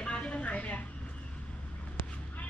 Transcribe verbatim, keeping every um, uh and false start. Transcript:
มาที่มันหายไปอะ